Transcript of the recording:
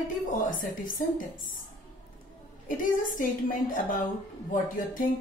Or assertive sentence. It is a statement about what you're thinking.